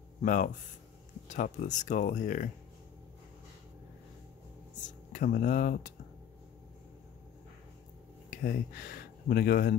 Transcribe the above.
Mouth, top of the skull here. It's coming out. Okay, I'm going to go ahead and